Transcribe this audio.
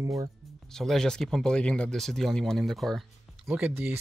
anymore. So let's just keep on believing that this is the only one in the car. Look at the